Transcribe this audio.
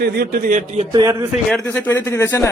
ಇದು ಇಟ್ಟು 2 ದಿವಸ, 2 ದಿವಸ ಐತಿ ರೇಷನ್.